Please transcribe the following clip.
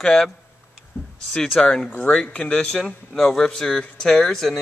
Cab. Seats are in great condition, no rips or tears in